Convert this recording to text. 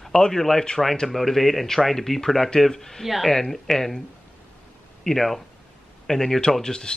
All of your life trying to motivate and trying to be productive. Yeah. And you know, and then you're told just to